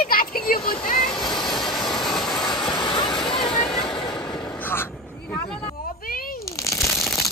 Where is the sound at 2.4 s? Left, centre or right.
Centre.